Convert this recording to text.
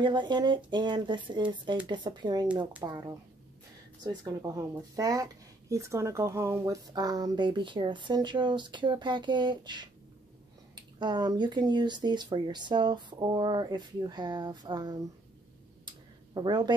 In it, and this is a disappearing milk bottle. So he's going to go home with that. He's going to go home with Babycare Essentials Care Package. You can use these for yourself, or if you have a real baby.